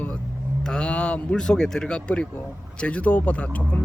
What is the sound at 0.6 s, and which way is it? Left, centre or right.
Speech, centre.